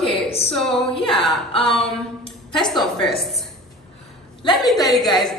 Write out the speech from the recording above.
Okay, so yeah, first, let me tell you guys.